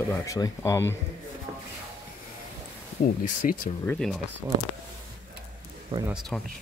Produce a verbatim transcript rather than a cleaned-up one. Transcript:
Actually, um, ooh, these seats are really nice. Wow, very nice touch.